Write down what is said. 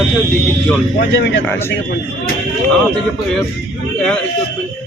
আছে দিঘির জল। 50 মিটার থানা থেকে 50। থানা থেকে।